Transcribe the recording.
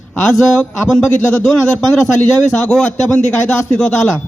आज आपण बघितलं तर 2015 साली ज्यावेळेस हा गोहत्याबंदी कायदा अस्तित्वात आला.